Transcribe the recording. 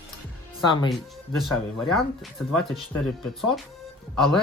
Самий дешевий варіант — це 24 500, але